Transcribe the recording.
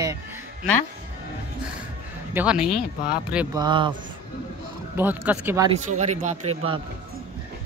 ना। देखो नहीं, बाप रे बाप, बहुत कस के बारिश होगा रे बाप रे बाप।